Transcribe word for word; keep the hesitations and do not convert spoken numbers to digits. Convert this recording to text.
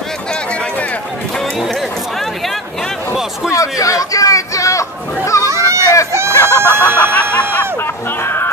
Get in there. Oh, yeah, yeah. Come on, squeeze me in here. Get in, Joe. Come on, bastard.